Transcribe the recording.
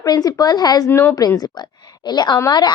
Principal has no principle. એટલે અમારે.